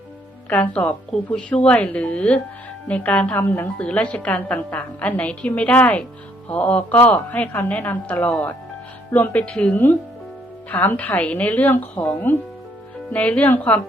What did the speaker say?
การสอบครูผู้ช่วยหรือในการทำหนังสือราชการต่างๆ อันไหนที่ไม่ได้ผอ.ก็ให้คำแนะนำตลอด รวมไปถึง ถามไถ่ในเรื่องความ